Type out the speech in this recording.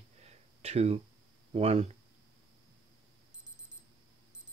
2, 1.